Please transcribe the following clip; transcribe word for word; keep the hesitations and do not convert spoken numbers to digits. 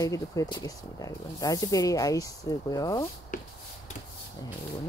여기도 보여드리겠습니다. 이건 라즈베리 아이스고요. 네, 이거는.